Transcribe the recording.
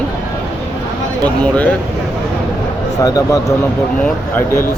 মোড়ে সায়দাবাদ জনপদ মোড় আইডিয়াল।